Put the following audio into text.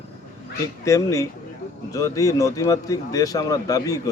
ঠিক তেমনি যদি নদীমাতৃক দেশ আমরা দাবি করি।